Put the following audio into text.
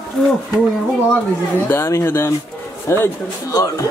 ओहो, यहाँको बवाल रहेछ। दामी छ, दामी।